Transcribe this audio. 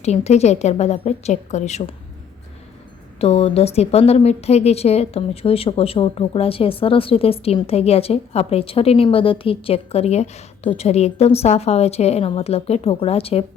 Steam થઈ જાય ત્યારબાદ આપણે ચેક કરીશું. તો 10થી 15 મિનિટ થઈ ગઈ છે. તમે જોઈ શકો છો, ઢોકળા છે સરસ રીતે સ્ટીમ થઈ ગયા છે. આપણે છરીની મદદથી ચેક કરીએ તો છરી એકદમ સાફ આવે છે. એનો મતલબ કે ઢોકળા છે.